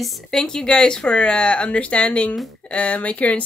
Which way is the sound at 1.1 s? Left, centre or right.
Left.